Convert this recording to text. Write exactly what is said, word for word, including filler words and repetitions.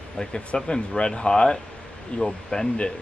Like if something's red hot, you'll bend it.